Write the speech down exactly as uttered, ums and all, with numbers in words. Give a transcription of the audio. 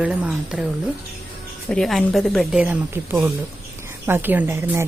മാത്രമേ ഉള്ളൂ. ഒരു അൻപത് ബെഡേ നമുക്കിപ്പോൾ ഉള്ളൂ. ബാക്കിയുണ്ടായിരുന്ന.